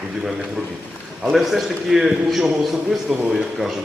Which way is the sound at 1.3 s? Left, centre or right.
Centre.